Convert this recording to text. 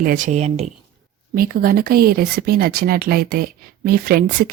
తెలియచేయండి. మీకు గనుక ఈ రెసిపీ నచ్చినట్లయితే మీ ఫ్రెండ్స్కి.